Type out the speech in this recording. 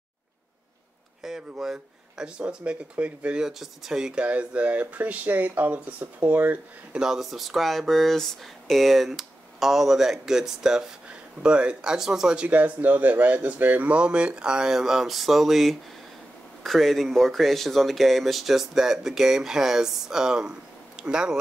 Hey everyone, I just want to make a quick video just to tell you guys that I appreciate all of the support and all the subscribers and all of that good stuff. But I just want to let you guys know that right at this very moment, I am slowly creating more creations on the game. It's just that the game has not